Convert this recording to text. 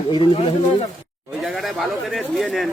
ওই জায়গাটায় ভালো করে ধুয়ে নেন।